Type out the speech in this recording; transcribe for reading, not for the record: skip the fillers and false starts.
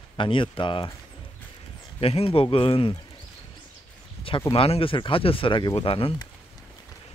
아니었다. 행복은 자꾸 많은 것을 가져서라기보다는